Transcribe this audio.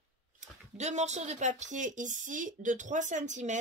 Deux morceaux de papier ici de 3 cm.